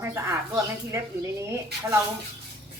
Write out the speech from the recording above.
ให้สะอาดด้วยไม่ขี้เล็บอยู่ในนี้ ถ้าเรา